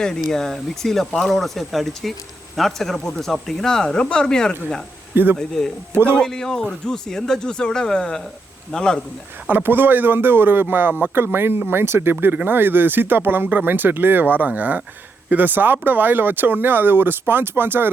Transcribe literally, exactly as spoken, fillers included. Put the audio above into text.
நீங்கள் மிக்சியில் பாலோட சேர்த்து அடித்து நாட்டு சக்கரை போட்டு சாப்பிட்டீங்கன்னா ரொம்ப அருமையாக இருக்குங்க. இது இது பொதுவா- வகையிலையும் ஒரு ஜூஸ், எந்த ஜூஸை விட அஹ், நல்லா இருக்குங்க. ஆனால் பொதுவாக இது வந்து ஒரு ம மக்கள் mind mind set எப்படி இருக்குன்னா, இது சீத்தாப்பழம்ன்ற மைண்ட் செட்லேயே வராங்க. இதை சாப்பிட வாயில் வச்ச உடனே அது ஒரு ஸ்பாஞ்ச் ஸ்பாஞ்சாக.